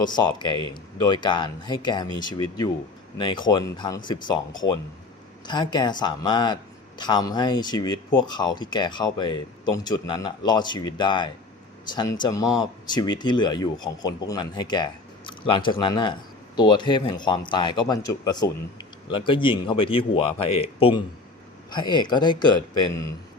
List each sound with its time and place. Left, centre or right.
0.0 s speech: centre